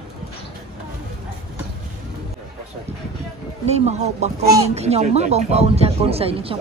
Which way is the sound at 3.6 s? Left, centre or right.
Right.